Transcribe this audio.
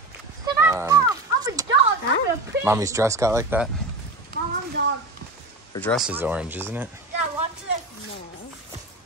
I'm a dog. I'm a pig. Mommy's dress got like that? Mom, I'm a dog. Her dress is orange, isn't it? Yeah, watch this. No.